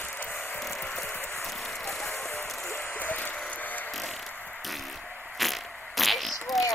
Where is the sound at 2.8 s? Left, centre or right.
Left.